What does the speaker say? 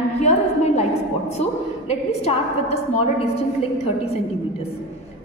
And here is my light spot. So let me start with the smaller distance, like 30 centimeters.